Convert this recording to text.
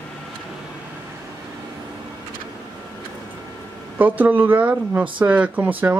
Otro lugar, no sé cómo se llama.